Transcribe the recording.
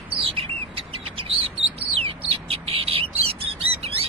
(no speech)